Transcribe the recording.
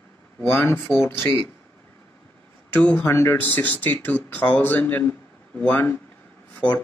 143, 262,143.